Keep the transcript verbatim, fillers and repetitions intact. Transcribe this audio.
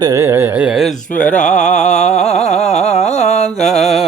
Venkateswara.